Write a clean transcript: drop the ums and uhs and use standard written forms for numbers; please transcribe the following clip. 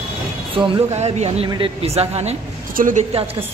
तो हम लोग आए अभी अनलिमिटेड पिज़्ज़ा खाने, तो चलो देखते हैं आज का।